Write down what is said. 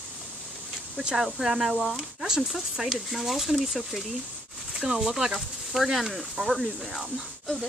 which I will put on my wall. Gosh, I'm so excited. My wall's gonna be so pretty. It's gonna look like a friggin' art museum. Oh,